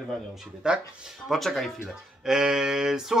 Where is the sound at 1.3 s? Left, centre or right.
Centre.